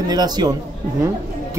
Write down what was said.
Generación.